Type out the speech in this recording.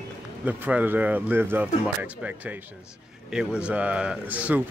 The Predator lived up to my expectations. It was super.